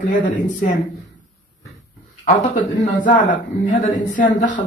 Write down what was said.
لهذا الإنسان. أعتقد إنه زعلك من هذا الإنسان دخل.